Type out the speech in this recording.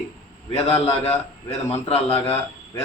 వేదాల్లాగా, వేద మంత్రాల్లాగా.